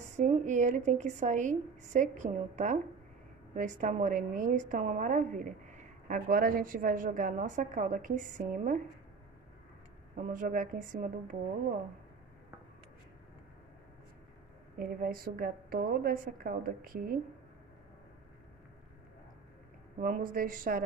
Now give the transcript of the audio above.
Assim, e ele tem que sair sequinho, tá? Já está moreninho, está uma maravilha. Agora a gente vai jogar a nossa calda aqui em cima. Vamos jogar aqui em cima do bolo, ó. Ele vai sugar toda essa calda aqui. Vamos deixar